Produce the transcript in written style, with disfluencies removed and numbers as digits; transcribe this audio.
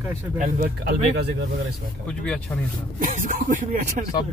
अल्बेका से घर वगैरह बैठा। कुछ भी अच्छा नहीं था। इसको कुछ भी अच्छा। सब।